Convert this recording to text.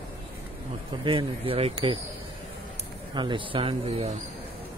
Molto bene, direi che Alessandria.